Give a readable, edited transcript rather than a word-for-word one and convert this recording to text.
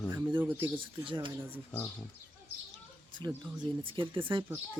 आम्ही दोघं तिघंच होतो जेवायला अजून. हां हां. चुलत भाऊजीनंच केलं ते स्वयंपाक.